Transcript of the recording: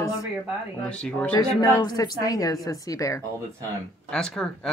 All over your body. Only seahorses? There's no such thing as a sea bear. All the time. Ask her.